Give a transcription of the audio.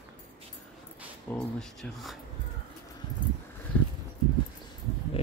Полностью.